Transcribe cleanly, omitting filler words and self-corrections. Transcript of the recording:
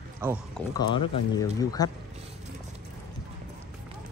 Ồ, cũng có rất là nhiều du khách.